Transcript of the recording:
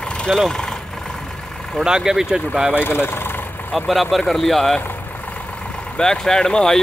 चलो थोड़ा आगे पीछे छुटा है भाई क्लच, अब बराबर कर लिया है। बैक साइड में हाई।